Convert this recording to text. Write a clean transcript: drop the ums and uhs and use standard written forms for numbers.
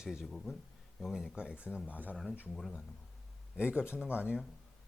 제곱은 0이니까 x는 마사라는 중근을 갖는 거고. A 값 찾는 거 아니에요?